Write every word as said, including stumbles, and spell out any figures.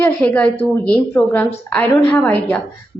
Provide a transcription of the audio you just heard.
Year ಹೇಗಾಯಿತು, ಏನು programs, I don't have idea.